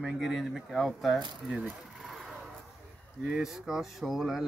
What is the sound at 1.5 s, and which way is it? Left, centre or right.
Speech, centre.